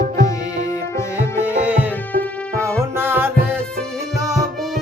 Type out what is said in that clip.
কি প্রেমের পাওনা রে ছিল।